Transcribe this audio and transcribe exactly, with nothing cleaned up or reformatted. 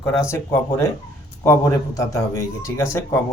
করা আছে, কবরে কবরে পোতাতে হবে, এই যে, ঠিক আছে, কবর।